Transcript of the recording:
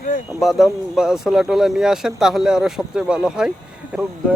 বাদাম বা ছোলা টোলা নিয়ে আসেন, তাহলে আরও সবচেয়ে ভালো হয়। খুব।